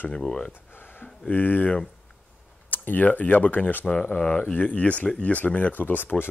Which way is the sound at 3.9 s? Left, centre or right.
Left.